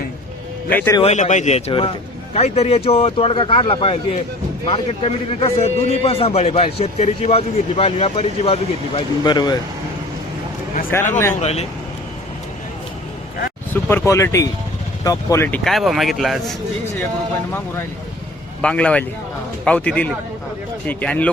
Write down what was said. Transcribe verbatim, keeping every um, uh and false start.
काहीतरी व्हायला पाहिजे याच्यावरती. काहीतरी याच्यावर तोडगा काढला पाहिजे. मार्केट कमिटीने कसं दोन्ही पण सांभाळले पाहिजे, शेतकऱ्याची बाजू घेतली पाहिजे, व्यापारीची बाजू घेतली पाहिजे. बरोबर, कारण super quality, top quality काय भाव मागितला आज? तीनशे एक रुपयाने मागू राहिले. बांगलावाली पावती दिली, ठीक आहे. आणि.